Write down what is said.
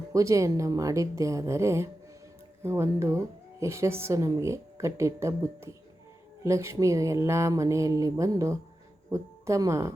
ಪೂಜೆಯನ್ನು ಮಾಡಿದ್ದೇ ಆದರೆ ಒಂದು ಯಶಸ್ಸು ನಮಗೆ ಕಟ್ಟಿಟ್ಟ ಬುತ್ತಿ. ಲಕ್ಷ್ಮಿಯು ಎಲ್ಲ ಮನೆಯಲ್ಲಿ ಬಂದು ಉತ್ತಮ.